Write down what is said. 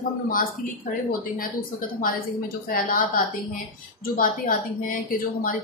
हम नमाज के लिए खड़े होते हैं तो उस वक्त हमारे ज़हन में जो ख़यालात आते हैं, जो बातें आती हैं कि जो हमारी।